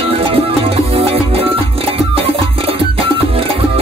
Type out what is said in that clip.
(no speech)